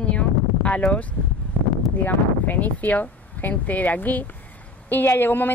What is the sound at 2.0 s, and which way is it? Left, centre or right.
Speech, left.